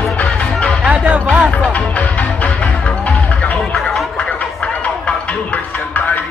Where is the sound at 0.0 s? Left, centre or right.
Centre.